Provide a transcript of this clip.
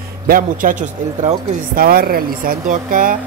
Vean, muchachos, el trabajo que se estaba realizando acá.